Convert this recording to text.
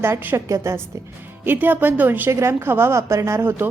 दाट शक्यता असते. इथे आपण 200 ग्रॅम खवा वापरणार होतो.